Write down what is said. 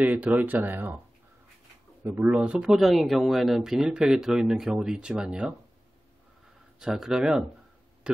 들어있잖아요. 물론 소포장인 경우에는 비닐팩에 들어있는 경우도 있지만요. 자, 그러면.